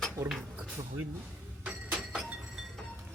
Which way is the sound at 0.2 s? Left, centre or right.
Right.